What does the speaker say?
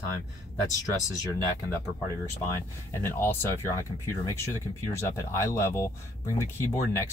Time. That stresses your neck and the upper part of your spine. And then also, if you're on a computer, make sure the computer's up at eye level. Bring the keyboard next